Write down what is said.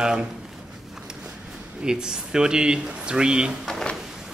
It's 33.